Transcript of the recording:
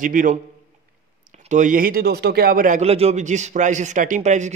GB ROM। तो यही थी दोस्तों कि अब रेगुलर जो भी जिस price starting price.